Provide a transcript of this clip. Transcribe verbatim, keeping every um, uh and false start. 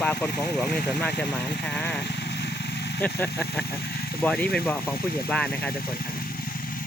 ปลาคนของหลวงเนี่ยส่วนมากจะหมานค่ะ บ่อนี้เป็นบ่อของผู้ใหญ่บ้านนะคะทุกคนค่ะ